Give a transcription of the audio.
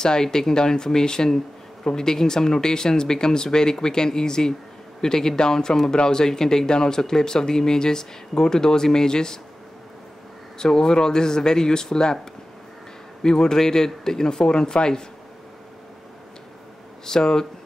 Site, taking down information, probably taking some notations becomes very quick and easy. You take it down from a browser, you can take down also clips of the images, go to those images. So overall, this is a very useful app. We would rate it, 4 on 5. So